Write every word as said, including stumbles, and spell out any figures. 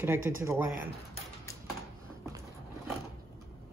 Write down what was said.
Connected to the LAN.